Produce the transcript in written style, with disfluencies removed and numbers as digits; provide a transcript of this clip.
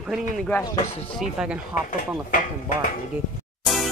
Putting in the grass just to see if I can hop up on the fucking bar, nigga.